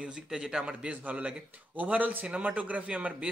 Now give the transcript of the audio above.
মিউজিকটা যেটা আমার বেশ ভালো লাগে। ওভারঅল সিনেমাটোগ্রাফি আমার বেশ।